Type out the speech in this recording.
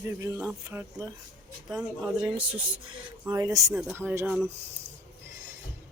Birbirinden farklı. Ben Adrianus ailesine de hayranım.